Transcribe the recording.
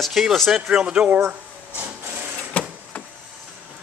Keyless entry on the door.